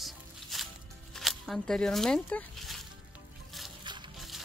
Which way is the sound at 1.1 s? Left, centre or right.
Centre.